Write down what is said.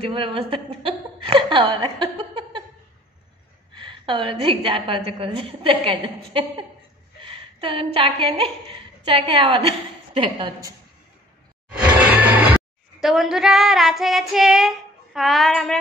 পরে বসে থাকতো। আবার এখন আবার ঠিক যা করেছে করেছে দেখা যাচ্ছে। তখন চা খেয়ে নি, চা খেয়ে আবার দেখা হচ্ছে। তো বন্ধুরা রাত হয়ে গেছে আর আমরা।